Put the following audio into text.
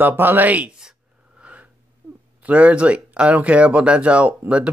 The police. Seriously, I don't care about that show. Let the